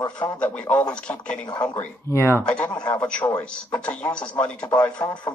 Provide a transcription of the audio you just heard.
Food that we always keep getting hungry. Yeah. I didn't have a choice but to use his money to buy food from.